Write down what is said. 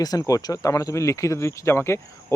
করছো, তার মানে তুমি লিখিত দিচ্ছ যে আমাকে।